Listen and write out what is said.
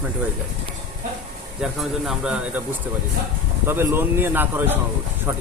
হয়ে যায়, যার কারণের জন্য আমরা এটা বুঝতে পারি না। তবে লোন নিয়ে না করাই সঠিক।